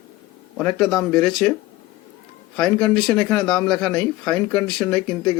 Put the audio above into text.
অনেকটা দাম বেড়েছে। ফাইন কন্ডিশন এখানে দাম লেখা নেই। ফাইন কন্ডিশনে কিনতে।